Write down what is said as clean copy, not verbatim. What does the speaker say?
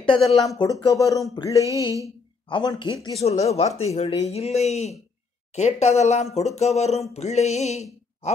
கேட்டதெல்லாம் கொடுக்க வரும் பிள்ளை, அவன் கீர்த்தி சொல்ல வார்த்தைகளே இல்லை. கேட்டதெல்லாம் கொடுக்க வரும் பிள்ளை.